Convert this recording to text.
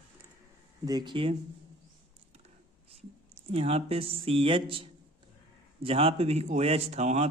देखिए यहाँ पे CH, जहाँ पे भी OH था वहाँ।